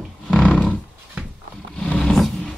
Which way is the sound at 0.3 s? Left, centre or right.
Left.